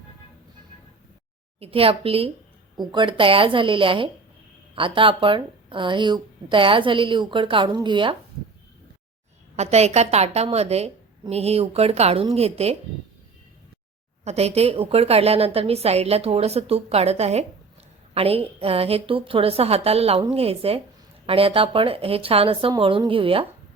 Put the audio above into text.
इथे आपली उकड तयार झालेली आहे. आता आपण ही तयार झालेली उकड काढून घेऊया. आता एका ताटामध्ये मी ही उकड काढून घेते. आता इथे उकड काढल्यानंतर मी साईडला थोडंसं तूप काढत आहे आणि हे तूप थोडंसं हाताला लावून घ्यायचं आहे आणि आता आपण हे छान असं मळून घेऊया.